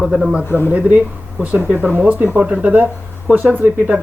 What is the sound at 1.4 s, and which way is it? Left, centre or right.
Speech, right.